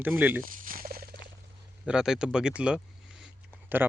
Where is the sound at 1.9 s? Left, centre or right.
Centre.